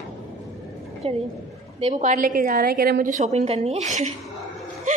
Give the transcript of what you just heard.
चलिए देबू कार लेके जा रहा है, कह रहे हैं मुझे शॉपिंग करनी है।